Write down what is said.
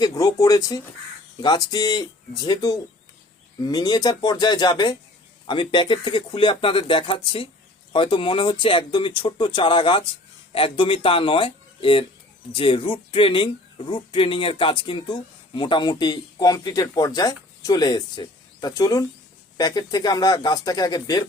Grow করেছি। গাছটি যেহেতু মিনিয়েচার পর্যায়ে যাবে, আমি প্যাকেট থেকে খুলে আপনাদের দেখাচ্ছি। হয়তো মনে হচ্ছে একদমই ছোট্ট চারা গাছ, একদমই তা নয়। এর যে রুট ট্রেনিংয়ের কাজ কিন্তু মোটামুটি কমপ্লিটের পর্যায়ে চলে এসছে। তা চলুন প্যাকেট থেকে আমরা গাছটাকে আগে বের।